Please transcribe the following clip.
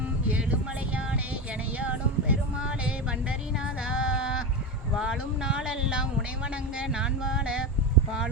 ஏழுமலையானே எனையாளும் பெருமாளே பண்டரிநாதா, வாழும் நாளெல்லாம் உனை வணங்க நான் வாழ.